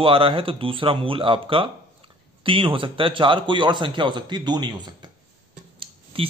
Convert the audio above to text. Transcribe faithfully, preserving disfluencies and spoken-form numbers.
आ रहा है तो दूसरा मूल आपका तीन हो सकता है, चार, कोई और संख्या हो सकती है, दो नहीं हो सकता।